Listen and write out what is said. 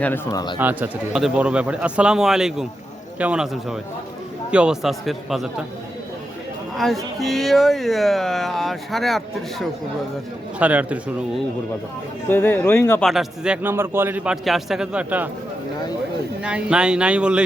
এখানে শোনা লাগবে। আচ্ছা আচ্ছা, ঠিক আছে। আমাদের বড় ব্যাপারে। আসসালামু আলাইকুম, কেমন আছেন সবাই? কি অবস্থা আজকের বাজারটা? আজকে ওই 3850 উপর বাজার। 3850 উপর বাজার। তো এদের রোহিঙ্গা পাট আসছে যে এক নম্বর কোয়ালিটি পাট কি আসছে একবার একটা? নাই নাই বললেই।